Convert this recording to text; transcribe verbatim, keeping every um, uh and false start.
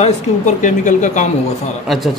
इसके ऊपर केमिकल का काम होगा सारा। अच्छा।